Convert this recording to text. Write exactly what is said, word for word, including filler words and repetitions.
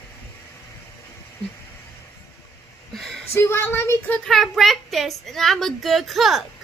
She won't let me cook her breakfast, and I'm a good cook.